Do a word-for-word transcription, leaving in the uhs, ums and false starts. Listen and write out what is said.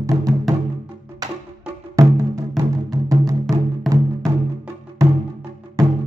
(no speech)